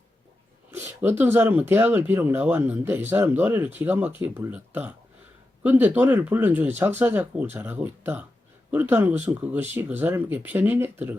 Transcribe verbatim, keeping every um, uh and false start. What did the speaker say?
어떤 사람은 대학을 비록 나왔는데 이 사람 노래를 기가 막히게 불렀다. 그런데 노래를 부르는 중에 작사 작곡을 잘하고 있다. 그렇다는 것은 그것이 그 사람에게 편인에 들어가.